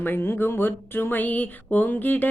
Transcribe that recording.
எங்கும் ஒற்றுமை ஓங்கிட.